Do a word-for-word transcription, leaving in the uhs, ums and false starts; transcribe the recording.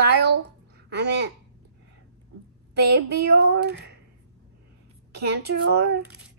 I meant Babior, Cantor.